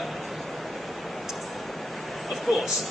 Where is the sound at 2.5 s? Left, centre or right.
Centre.